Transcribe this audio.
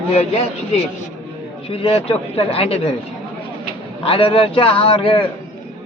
যে শুতে গেছি, শুতে চোখ আইনে ধরেছে, আইনে ধরেছে আমাকে।